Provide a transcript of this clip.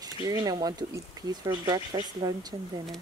You're going to want to eat peas for breakfast, lunch, and dinner.